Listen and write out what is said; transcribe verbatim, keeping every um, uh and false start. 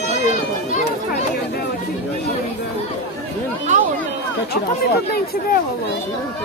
Olha a carinha dela, que linda. Quer tirar uma foto? Olha o dente dela, Lô.